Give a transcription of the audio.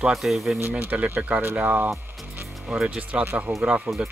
Toate evenimentele pe care le-a înregistrat tahograful de